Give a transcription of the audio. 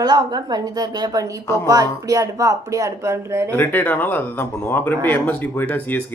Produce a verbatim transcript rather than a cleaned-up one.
உட்காந்து பண்ணி தான் இருக்கேன். ஏப்பா நீ போப்பா, இப்படி அடுப்பா, அப்படியே அடுப்பான்றாரு. ரிட்டையர்ட் ஆனாலும் அதை தான் பண்ணுவோம். அப்புறம் எப்படி எம்எஸ்டி போயிட்டா சிஎஸ்கே.